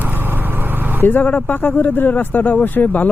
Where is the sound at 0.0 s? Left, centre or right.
Right.